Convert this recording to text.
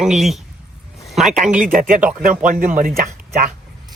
કાંગલી, my કાંગલી, જતી ટોકના પોણી મરી જા જા.